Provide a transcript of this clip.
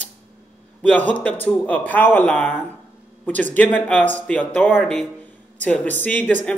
We are hooked up to a power line, which has given us the authority to receive this